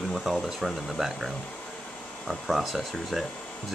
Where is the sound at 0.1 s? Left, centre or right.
Centre.